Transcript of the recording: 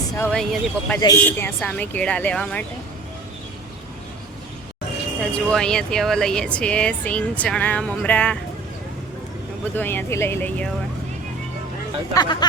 હવે અહીંયાથી પપ્પા જાય છે ત્યાં સામે કેળા લેવા માટે. તો જુઓ, અહીંયાથી હવે લઈએ છીએ સિંગ, ચણા, મમરા, બધું અહીંયાથી લઈ લઈએ હવે.